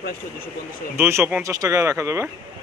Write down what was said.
250 টাকা রাখা যাবে।